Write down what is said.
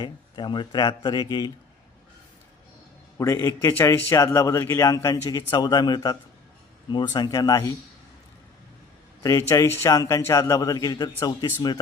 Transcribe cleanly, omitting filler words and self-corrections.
त्यामुळे 73 एक येईल. पुढे 41ची अदलाबदल केली अंकांची की 14 मिळतात, मूळ संख्या नाही. 43च्या अंकांची अदलाबदल केली तर 34 मिळतात.